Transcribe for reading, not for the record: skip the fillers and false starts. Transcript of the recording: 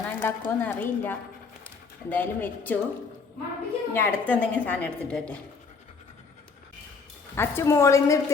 ഉണ്ടാക്കുമോന്ന് അറിയില്ല. എന്തായാലും വെച്ചു. ഇനി അടുത്ത് എന്തെങ്കിലും സാധനം എടുത്തിട്ട് പറ്റേ. അച്ചു മോളിൽ നിന്ന്.